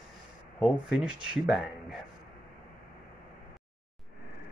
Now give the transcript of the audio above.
Whole finished shebang.